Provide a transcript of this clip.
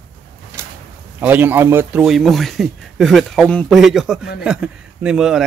ឥឡូវខ្ញុំឲ្យមើលត្រួយមួយគឺវាធំពេកនេះមើល។